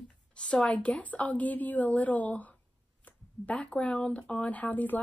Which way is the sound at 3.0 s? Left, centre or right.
Left.